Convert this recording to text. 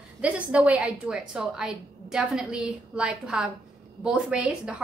This is the way I do it. So I definitely like to have both ways, the